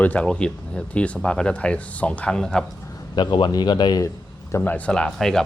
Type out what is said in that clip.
บริจาคโลหิตที่สภากาชาดไทย 2 ครั้งนะครับ แล้วก็วันนี้ก็ได้จำหน่ายสลากให้กับ